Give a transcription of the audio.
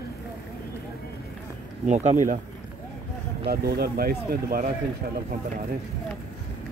मौका मिला। बाद 2022 में दोबारा से इंशाअल्लाह वहाँ पर आ रहे हैं।